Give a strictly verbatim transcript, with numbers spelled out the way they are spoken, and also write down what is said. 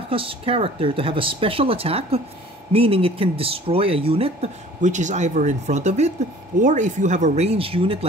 Character to have a special attack, meaning it can destroy a unit which is either in front of it, or if you have a ranged unit.